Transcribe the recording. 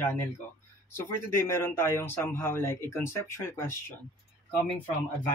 Channel ko. So for today, meron tayong somehow like a conceptual question coming from Advanced.